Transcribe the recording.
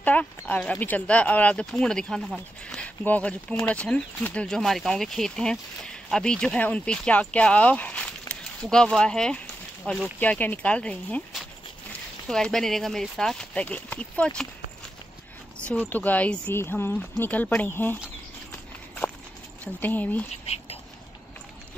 और अभी चलता है और आप तो पुंगड़ा दिखाना हमारे गांव का जो पुंगड़ा छन, मतलब जो हमारे गांव के खेत हैं अभी जो है उन पे क्या क्या उगा हुआ है और लोग क्या क्या निकाल रहे हैं। तो गाइस बने रहेगा मेरे साथ, कीप वॉचिंग। सो तो गाइस ये हम निकल पड़े हैं, चलते हैं अभी।